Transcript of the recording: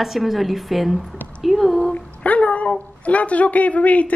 Als je me zo lief vindt. Joe. Hallo. Laat ons ook even weten.